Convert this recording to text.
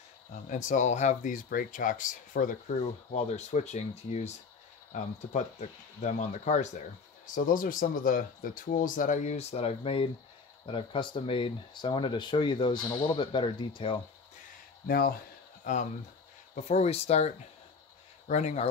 And so I'll have these brake chocks for the crew while they're switching to use to put them on the cars there. So those are some of the tools that I use, that I've made, that I've custom made. So I wanted to show you those in a little bit better detail. Now, before we start running our